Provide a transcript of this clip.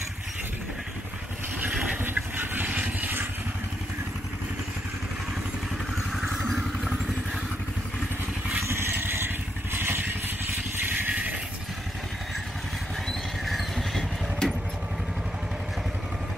(no speech)